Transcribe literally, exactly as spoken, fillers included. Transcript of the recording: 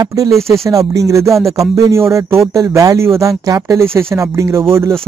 Capitalisation அப்படிங்கிறது அந்த கம்பெனியோட டோட்டல் வேல்யூவை தான் கேபிட்டலைசேஷன் அப்படிங்கிற வேர்டுல.